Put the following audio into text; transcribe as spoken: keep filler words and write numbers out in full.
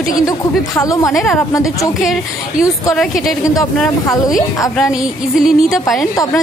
কিন্তু খুবই ভালো মানের, আর আপনাদের চোখের ইউজ করার ক্ষেত্রে কিন্তু আপনারা ভালোই আপনারা ইজিলি নিতে পারেন। তো আপনারা।